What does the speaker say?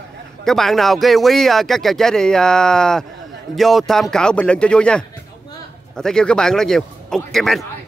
Các bạn nào cứ yêu quý các kèo chế thì vô tham khảo bình luận cho vui nha. Thank you các bạn rất nhiều. Ok man.